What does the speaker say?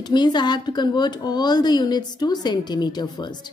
It means I have to convert all the units to centimeter first.